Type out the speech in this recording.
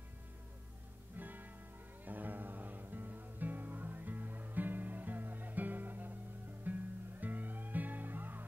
(no speech)